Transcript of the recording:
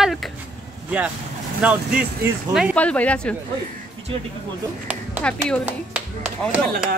Yeah. Now this is Holi. मैं पल भइरहेको छु। पीछे डिक्की खोल दो। Happy Holi. लगा।